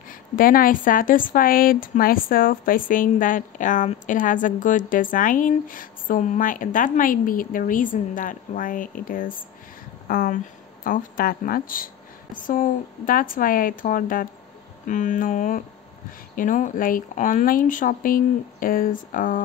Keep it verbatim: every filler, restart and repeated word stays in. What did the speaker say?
Then I satisfied myself by saying that, um, it has a good design, so my that might be the reason that why it is, um, off that much. So that's why I thought that mm, no, you know, like online shopping is a